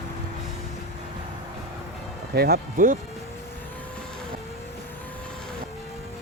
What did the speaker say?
โอเคครับวืบ